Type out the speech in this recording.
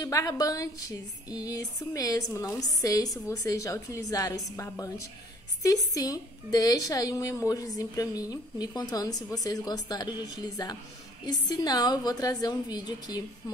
Barbantes, isso mesmo, não sei se vocês já utilizaram esse barbante. Se sim, deixa aí um emojizinho pra mim, me contando se vocês gostaram de utilizar. E se não, eu vou trazer um vídeo aqui.